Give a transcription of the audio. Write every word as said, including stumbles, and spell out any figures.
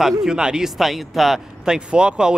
Sabe que o nariz tá em, tá, tá em foco, a